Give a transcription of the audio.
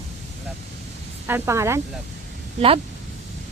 Love. Anong pangalan? Love. Love?